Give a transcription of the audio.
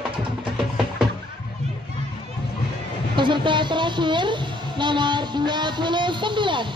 Peserta terakhir nomor 29.